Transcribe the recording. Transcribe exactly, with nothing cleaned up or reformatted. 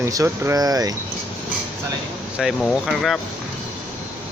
หนึ่งชุดเลย ใส่หมูครับ